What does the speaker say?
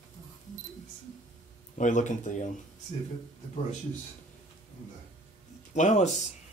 What are you looking at the See if the brushes on the. Well, it's.